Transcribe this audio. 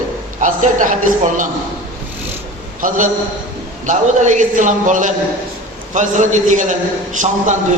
আজকে একটা হাদিস পড়লাম, হযরত দাউদ আলাইহিস সালাম বললেন, ফয়সালা দিতে গেলেন, সন্তান।